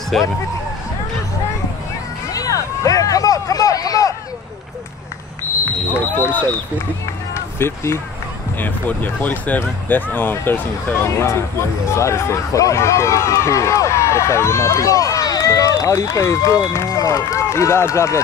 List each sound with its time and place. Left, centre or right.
0.1 s speech: centre
2.3 s a sound: left
6.1 s speech: left
7.5 s speech: left
11.1 s speech: left